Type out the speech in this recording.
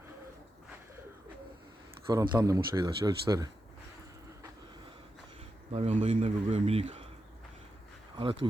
Kwarantannę muszę jej dać, L4. Dam ją do innego gołębnika. Ale tu.